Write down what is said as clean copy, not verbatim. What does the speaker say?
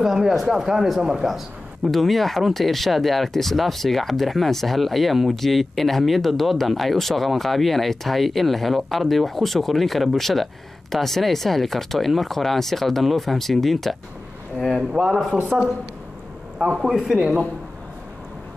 Fahmaya iska adkaanaysa markaas. Gudoomiyaha xarunta Irshaad ee aragti isdhaafsiga, Cabdiraxmaan Sahal, ayaa muujiyey in ahmiyadda doodan ay usoo qabanqaabiyeen ay tahay in la helo arday wax kusoo kordhin kara bulshada, taasina ay sahli karto in marka hore aan si qaldan loo fahamsiin diinta. Waana fursad aan ku ifinayno.